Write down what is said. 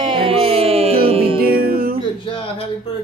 And Scooby-Doo. Good job. Happy birthday.